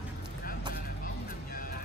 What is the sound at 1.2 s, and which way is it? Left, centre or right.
Vehicle, left.